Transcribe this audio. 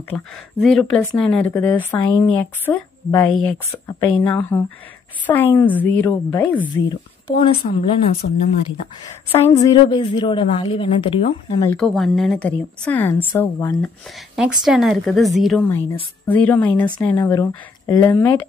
பார்க்கலாம். 0 ப்ளஸ்னால் என்ன இருக்குது? Sine x by X. அப்போ என்ன ஆகும்? Sign 0 by 0. போன சம்மில் நான் சொன்ன மாதிரி தான். சைன் 0 பை 0ஓட வேல்யூ என்ன தெரியும் நம்மளுக்கு? ஒன்னுன்னு தெரியும். So answer 1. Next என்ன இருக்குது? 0 மைனஸ். 0 மைனஸ்னால் என்ன வரும்? லிமிட்.